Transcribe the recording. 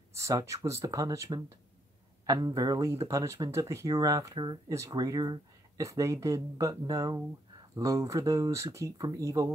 Such was the punishment. And verily the punishment of the hereafter is greater, if they did but know. Lo, for those who keep from evil.